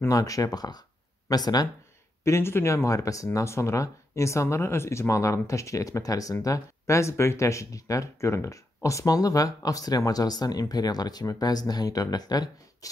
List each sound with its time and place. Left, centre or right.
0.1 s speech: left
2.2 s speech: left